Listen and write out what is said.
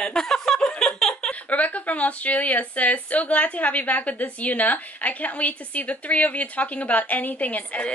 Rebecca from Australia says, so glad to have you back with this Yunah. I can't wait to see the three of you talking about anything and